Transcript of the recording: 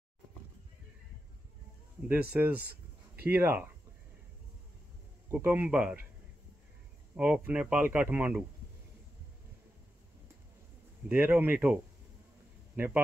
This is Khira, cucumber of Nepal, Kathmandu. Dhero Mitho, Nepal.